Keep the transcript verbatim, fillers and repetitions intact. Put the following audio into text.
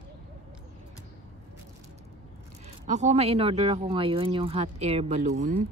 Ako, may in-order ako ngayon yung hot air balloon.